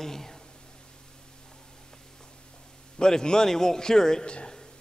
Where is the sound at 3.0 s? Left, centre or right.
Centre.